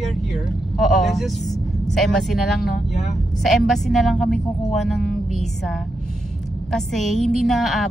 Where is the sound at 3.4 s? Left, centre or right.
Centre.